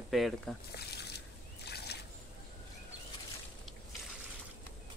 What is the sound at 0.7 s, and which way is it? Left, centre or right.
Trickle, left.